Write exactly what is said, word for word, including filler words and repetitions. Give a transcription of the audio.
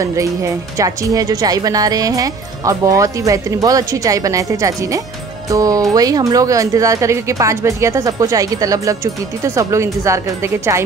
बन रही है। चाची है जो चाय बना रहे हैं और बहुत ही बेहतरीन, बहुत अच्छी चाय बनाए थे चाची ने। तो वही हम लोग इंतज़ार करें क्योंकि पाँच बज गया था, सबको चाय की तलब लग चुकी थी, तो सब लोग इंतज़ार करते कि चाय।